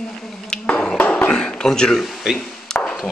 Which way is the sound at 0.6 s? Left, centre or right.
Left.